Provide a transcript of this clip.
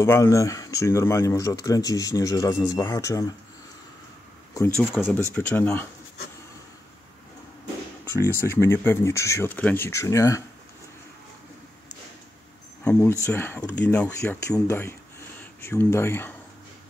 Owalne, czyli normalnie można odkręcić, nie że razem z wahaczem. Końcówka zabezpieczona, czyli jesteśmy niepewni, czy się odkręci, czy nie. Hamulce, oryginał Hyundai.